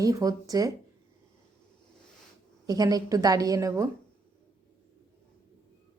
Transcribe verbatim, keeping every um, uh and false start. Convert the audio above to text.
হচ্ছে, এখানে একটু দাঁড়িয়ে নেব।